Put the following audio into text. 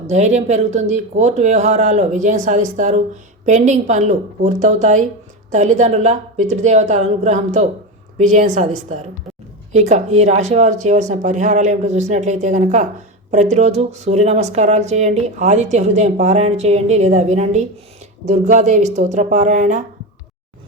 ధైర్యం పెరుగుతుంది. కోర్టు వ్యవహారాల్లో విజయం సాధిస్తారు. పెండింగ్ పనులు పూర్తవుతాయి. తల్లిదండ్రుల, పితృదేవతల అనుగ్రహంతో విజయం సాధిస్తారు. ఇక ఈ రాశివారు చేయవలసిన పరిహారాలు ఏమిటో చూసినట్లయితే కనుక ప్రతిరోజు సూర్య నమస్కారాలు చేయండి. ఆదిత్య హృదయం పారాయణ చేయండి లేదా వినండి. దుర్గాదేవి స్తోత్ర పారాయణ.